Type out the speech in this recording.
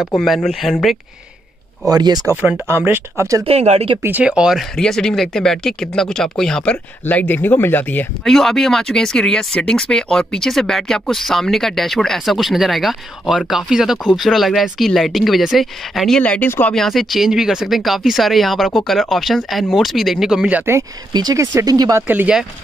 आपको manual hand brake और ये इसका फ्रंट आर्मरेस्ट। अब चलते हैं गाड़ी के पीछे और रियर सीटिंग में देखते हैं बैठ के कितना कुछ आपको यहाँ पर लाइट देखने को मिल जाती है। भाइयों अभी हम आ चुके हैं इसकी रियर सेटिंग्स पे और पीछे से बैठ के आपको सामने का डैशबोर्ड ऐसा कुछ नजर आएगा और काफ़ी ज़्यादा खूबसूरत लग रहा है इसकी लाइटिंग की वजह से। एंड ये लाइटिंग्स को आप यहाँ से चेंज भी कर सकते हैं, काफ़ी सारे यहाँ पर आपको colour options and modes भी देखने को मिल जाते हैं। पीछे की सेटिंग की बात कर ली जाए।